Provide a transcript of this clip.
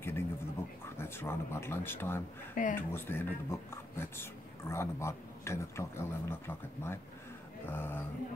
Beginning of the book, that's around about lunchtime. And towards the end of the book, that's around about 10 o'clock, 11 o'clock at night.